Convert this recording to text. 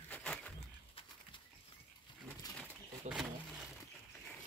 Токтотуң.